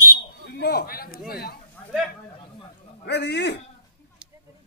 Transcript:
Ready.